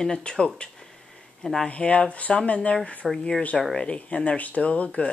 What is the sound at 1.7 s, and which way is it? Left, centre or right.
Speech, left.